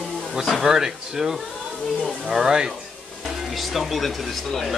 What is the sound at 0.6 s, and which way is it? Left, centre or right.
Speech, centre.